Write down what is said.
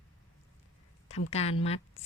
ทำการมัด